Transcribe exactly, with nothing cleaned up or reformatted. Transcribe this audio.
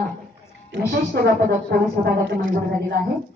विशेष सेवा पदक पोलीस विभागाचं मंजूर झालेलं आहे.